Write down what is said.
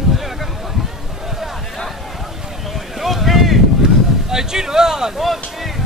Ay, chino, dale.